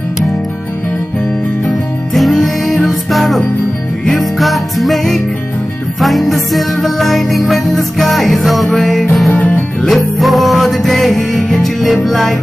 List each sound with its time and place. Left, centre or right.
2.1 s music: centre
9.3 s music: centre
9.8 s music: centre